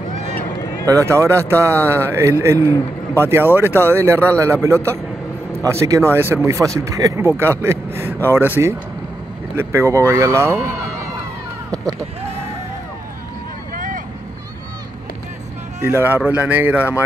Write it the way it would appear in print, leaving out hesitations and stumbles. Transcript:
Pero hasta ahora está el bateador está de errarle la pelota. Así que no ha de ser muy fácil embocarle. Ahora sí. Le pegó por cualquier lado. Y la agarró la negra de.